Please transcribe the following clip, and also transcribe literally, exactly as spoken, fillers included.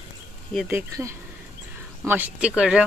ये देख रहे हैं, मस्ती कर रहे हैं।